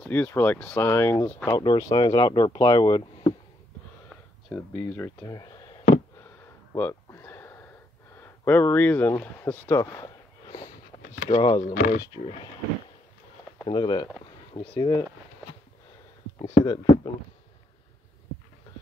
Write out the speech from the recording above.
It's used for like signs, outdoor signs, and outdoor plywood. See the bees right there. But for whatever reason, this stuff just draws the moisture. And look at that. You see that? You see that dripping?